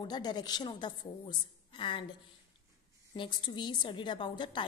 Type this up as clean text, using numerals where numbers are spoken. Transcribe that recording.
The direction of the force, and next we studied about the type.